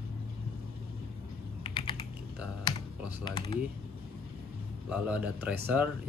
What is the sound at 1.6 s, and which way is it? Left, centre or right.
Typing, centre.